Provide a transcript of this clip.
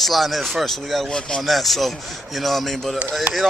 Sliding head first, so we got to work on that. So, you know what I mean? But it